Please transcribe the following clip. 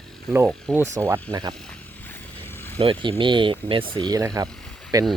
โรคงูสวัดนะครับ โดยที่มีเมสีนะครับ เป็น